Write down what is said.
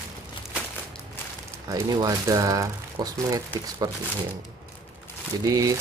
Nah, ini wadah kosmetik sepertinya. Jadi